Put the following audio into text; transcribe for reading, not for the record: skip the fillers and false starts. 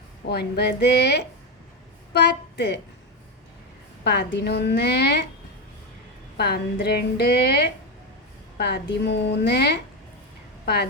9, 10, 11, 12, 13.